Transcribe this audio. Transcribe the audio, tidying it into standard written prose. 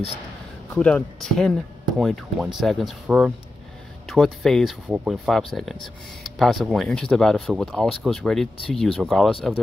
Cooldown 10.1 seconds for 12th phase for 4.5 seconds. Passive 1 enters the battlefield with all skills ready to use regardless of their